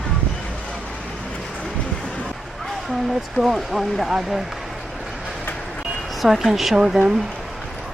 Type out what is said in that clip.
So let's go on the other so I can show them.